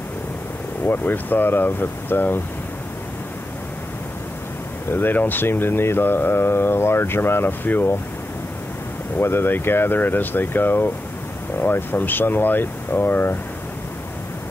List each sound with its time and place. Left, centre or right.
0.8 s speech: left
4.9 s speech: left
9.2 s speech: left